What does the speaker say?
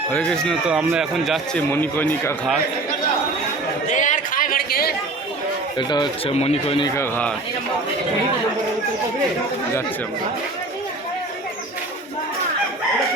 হরে কৃষ্ণ। তো আমরা এখন যাচ্ছি মণিকর্ণিকা ঘাট। এটা হচ্ছে মণিকর্ণিকা ঘাট, যাচ্ছি আমরা।